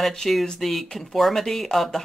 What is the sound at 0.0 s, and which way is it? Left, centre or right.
Speech, centre.